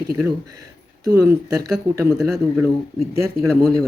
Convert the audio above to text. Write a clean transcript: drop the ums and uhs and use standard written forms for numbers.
ತರ್ಕಕೂಟ ಮೊದಲಾದವುಗಳು ವಿದ್ಯಾರ್ಥಿಗಳ ಮೌಲ್ಯ.